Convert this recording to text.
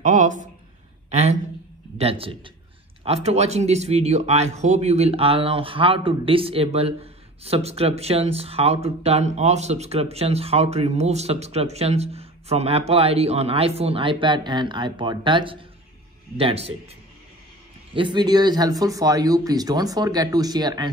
Off, and that's it. After watching this video, I hope you will all know how to disable subscriptions, how to turn off subscriptions, how to remove subscriptions from Apple ID on iPhone, iPad and iPod Touch. That's it. If video is helpful for you, please don't forget to share and